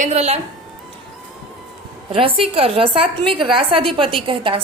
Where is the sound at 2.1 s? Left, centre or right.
Right.